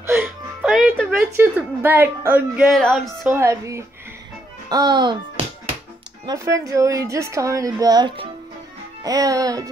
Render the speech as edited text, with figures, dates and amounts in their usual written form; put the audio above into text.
Funny Dimensions back again. I'm so happy. My friend Joey just commented back, and